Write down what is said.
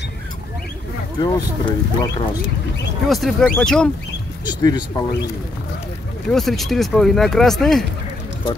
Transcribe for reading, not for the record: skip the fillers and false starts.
Пестрый, два красных. Пестрый почем? 4,5. Пестрый 4,5, а красные?